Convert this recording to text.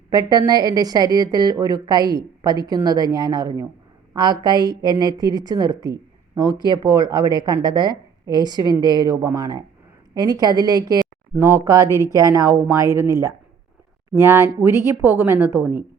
പെട്ടെന്ന് എന്റെ ശരീരത്തിൽ ഒരു കൈ പതിക്കുന്നത് ഞാൻ അറിഞ്ഞു. ആ കൈ എന്നെ തിരിച്ചു നിർത്തി. നോക്കിയപ്പോൾ അവിടെ കണ്ടത് യേശുവിന്റെ രൂപമാണ്. എനിക്കതിലേക്ക് നോക്കാതിരിക്കാനാവുമായിരുന്നില്ല. ഞാൻ ഉരുകിപ്പോകുമെന്ന് തോന്നി.